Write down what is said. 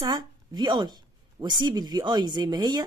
VI، واسيب ال VI زي ما هي.